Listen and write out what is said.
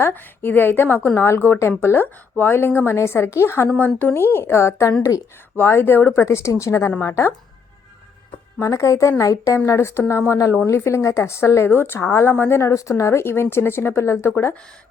ఇది అయితే మాకు నాలుగో టెంపుల్. వాయులింగం అనేసరికి హనుమంతుని తండ్రి వాయుదేవుడు ప్రతిష్ఠించినదనమాట. మనకైతే నైట్ టైం నడుస్తున్నాము అన్న లోన్లీ ఫీలింగ్ అయితే అస్సలు లేదు. చాలా మంది నడుస్తున్నారు. ఈవెన్ చిన్న చిన్న పిల్లలతో కూడా.